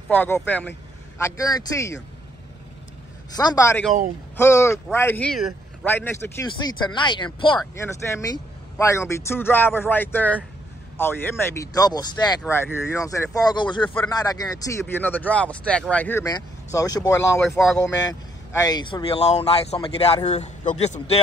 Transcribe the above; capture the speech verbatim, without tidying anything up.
Fargo family. I guarantee you, somebody gonna hug right here, right next to Q C tonight and park. You understand me? Probably gonna be two drivers right there. Oh yeah, it may be double stacked right here. You know what I'm saying? If Fargo was here for the night, I guarantee it'd be another driver stacked right here, man. So it's your boy Longway Fargo, man. Hey, it's gonna be a long night, so I'm gonna get out here, go get some